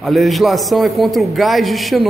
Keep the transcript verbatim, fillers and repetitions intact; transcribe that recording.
A legislação é contra o gás de xenônio.